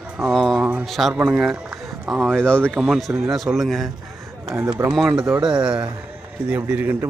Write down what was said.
Share பண்ணுங்கள். ஏதாவது comments இருந்துச்சுன்னா சொல்லுங்கள். இந்த பிரம்மாண்டத்தோட இது எப்படி இருக்குன்ட்டு.